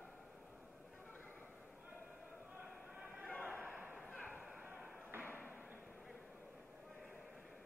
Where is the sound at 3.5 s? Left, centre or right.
Right.